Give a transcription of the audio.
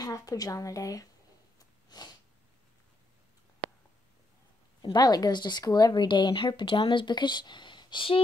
Have pajama day. And Violet goes to school every day in her pajamas because she